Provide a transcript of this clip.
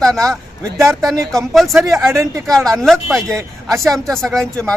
विद्यार्थ्यांनी compulsory identity card आणलंच पाहिजे, अशी आमच्या सगळ्यांची मागणी.